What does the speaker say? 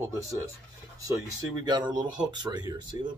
This is. So you see we've got our little hooks right here. See them?